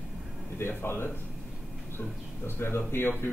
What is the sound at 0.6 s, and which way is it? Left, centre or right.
Speech, left.